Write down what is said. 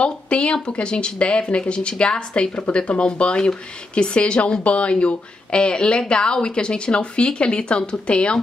Qual o tempo que a gente deve, né, que a gente gasta aí para poder tomar um banho, que seja um banho legal e que a gente não fique ali tanto tempo.